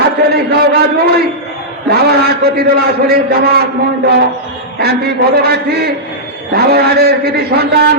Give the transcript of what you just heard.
47 নওগাঁ 2 ধামইরহাট কচিতলা শরীফ জামাত মনোনীত এমপি পদপ্রার্থী, ধামইরহাটের কৃতি সন্তান।